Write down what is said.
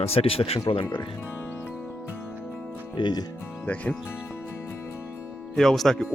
Satisfaction প্রদান করে। এই যে দেখেন এই অবস্থা আর কি।